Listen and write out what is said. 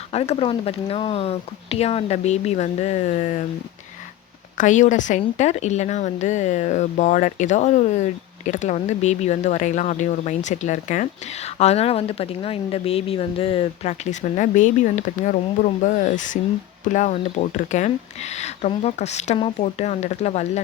அதுக்கப்புறம் வந்து பார்த்திங்கன்னா குட்டியாக அந்த பேபி வந்து கையோட சென்டர் இல்லைனா வந்து பார்டர் ஏதாவது ஒரு இடத்துல வந்து பேபி வந்து வரையலாம் அப்படின்னு ஒரு மைண்ட் செட்டில் இருக்கேன். அதனால் வந்து பார்த்திங்கன்னா இந்த பேபி வந்து ப்ராக்டிஸ் பண்ணேன். பேபி வந்து பார்த்திங்கன்னா ரொம்ப ரொம்ப சிம்பிளாக வந்து போட்டிருக்கேன். ரொம்ப கஷ்டமாக போட்டு அந்த இடத்துல வரல.